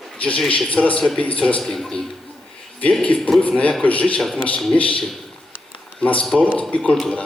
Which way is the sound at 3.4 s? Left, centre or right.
Left.